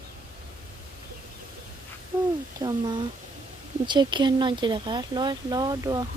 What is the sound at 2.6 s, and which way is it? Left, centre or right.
Speech, centre.